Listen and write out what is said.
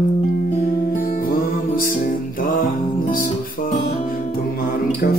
Vamos sentar no sofá, tomar um café.